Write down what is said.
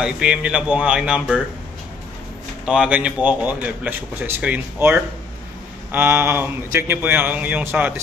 I-PM nyo lang po ang aking number. Tawagan nyo po ako, i-flash ko po sa screen. Or check nyo po yung sa